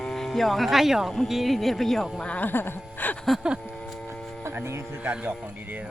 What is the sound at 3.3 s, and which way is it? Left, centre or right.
Vehicle, centre.